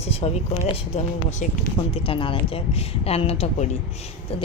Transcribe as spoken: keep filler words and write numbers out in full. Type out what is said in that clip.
সবই করে দেয়, শুধু আমি বসে একটু খুন্তিটা নাড়াই, যাক রান্নাটা করি। তো।